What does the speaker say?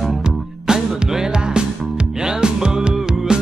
Ay, Manuela, mi amor.